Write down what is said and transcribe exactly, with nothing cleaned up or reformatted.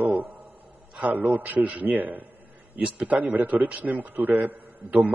Halo, czyż nie? Jest pytaniem retorycznym, które domaga